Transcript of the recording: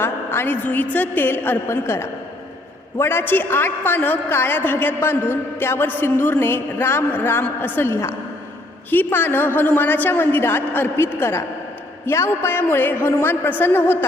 आणि जुईचं तेल अर्पण करा. वडाची 8 पानं काळ्या धाग्यात बांधून त्यावर सिंदूरने राम राम असं लिहा. ही पानं हनुमानाच्या मंदिरात अर्पित करा. या उपायामुळे हनुमान प्रसन्न होतात.